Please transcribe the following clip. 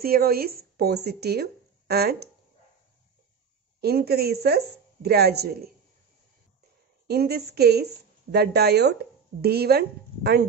0 is positive and increases gradually. In this case, the diode D1 and